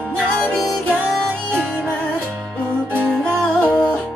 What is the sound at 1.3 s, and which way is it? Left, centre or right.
Music, centre.